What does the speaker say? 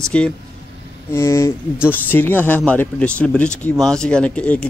इसके जो सीढ़ियाँ हैं हमारे पेडेस्ट्रियन ब्रिज की, वहाँ से कहने कि एक।